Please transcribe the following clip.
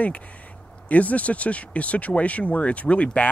Is this a situation where it's really bad?